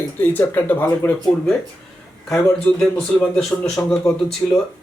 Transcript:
তো এই চ্যাপ্টারটা ভালো করে পড়বে। খাইবার যুদ্ধে মুসলমানদের সৈন্য সংখ্যা কত ছিল?